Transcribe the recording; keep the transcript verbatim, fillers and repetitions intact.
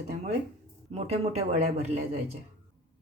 त्यामुळे मोठ्या मोठ्या वड्या भरल्या जायच्या.